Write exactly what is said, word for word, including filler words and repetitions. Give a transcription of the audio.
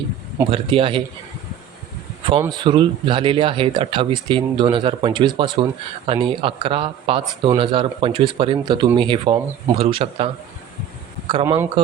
भरती आहे. फॉर्म सुरू झालेले आहेत अठ्ठावीस तीन दोन हजार पंचवीसपासून आणि अकरा पाच दोन हजार पंचवीसपर्यंत तुम्ही हे फॉर्म भरू शकता. क्रमांक.